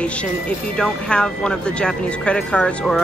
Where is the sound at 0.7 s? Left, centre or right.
Centre.